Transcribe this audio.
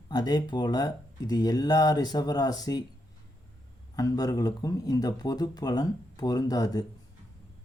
அதே போல் இது எல்லா ரிஷபராசி அன்பர்களுக்கும் இந்த பொது பலன் பொருந்தாது.